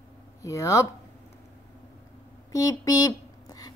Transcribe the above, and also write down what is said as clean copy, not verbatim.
Yep. Beep, beep.